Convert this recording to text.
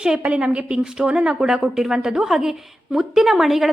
ಶೇಪಲ್ಲಿ ನಮಗೆ pink stone ಅನ್ನ ಕೂಡ ಕೊಟ್ಟಿರುವಂತದ್ದು. ಹಾಗೆ ಮುತ್ತಿನ ಮಣಿಗಳ.